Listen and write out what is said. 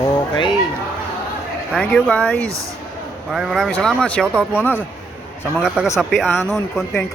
Okay. Thank you guys. Maraming maraming salamat. Shout out muna sa mga taga Sapianon content.